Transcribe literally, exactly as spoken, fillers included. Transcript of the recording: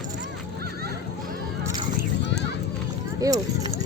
Ew.